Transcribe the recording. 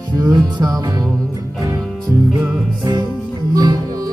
Should tumble to the sea.